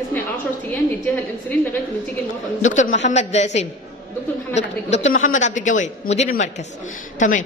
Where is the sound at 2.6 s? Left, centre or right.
Left.